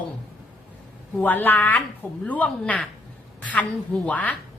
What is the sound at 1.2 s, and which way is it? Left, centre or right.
A woman's voice, left.